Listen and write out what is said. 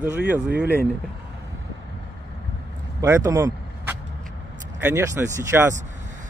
Это же ее заявление. Поэтому, конечно, сейчас